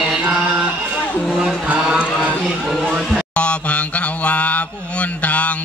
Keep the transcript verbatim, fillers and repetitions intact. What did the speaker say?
นะพุทธังอภิปูช ภะคะวาพุทธัง